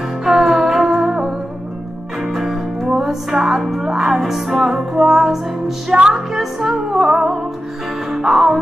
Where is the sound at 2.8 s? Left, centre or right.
Centre.